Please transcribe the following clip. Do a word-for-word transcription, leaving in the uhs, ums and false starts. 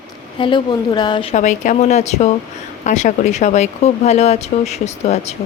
Hello বন্ধুরা, সবাই কেমন আছো? আশা করি সবাই খুব ভালো আছো, সুস্থ আছো।